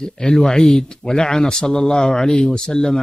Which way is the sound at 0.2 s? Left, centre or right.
Centre.